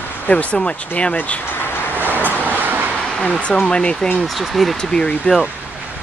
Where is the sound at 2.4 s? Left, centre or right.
Right.